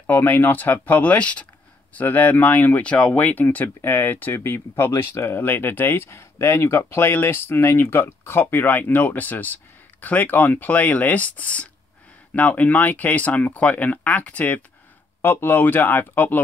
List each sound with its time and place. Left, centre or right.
0.0 s speech: left
3.2 s speech: left
4.4 s speech: left
15.2 s speech: left